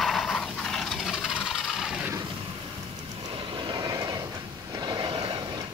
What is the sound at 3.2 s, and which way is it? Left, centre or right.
Vehicle, centre.